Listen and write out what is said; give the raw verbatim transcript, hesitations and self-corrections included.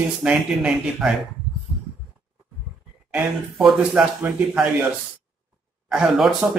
Since nineteen ninety-five, and for this last twenty-five years, I have lots of